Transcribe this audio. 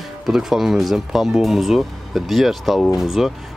Bıdık famimizin pambuğumuzu ve diğer tavuğumuzu.